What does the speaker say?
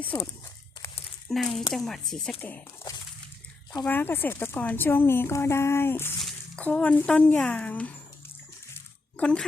สุด ในจังหวัดศรีสะเกษ เพราะว่าเกษตรกรช่วงนี้ก็ได้ โค่นต้นยาง ค่อนข้าง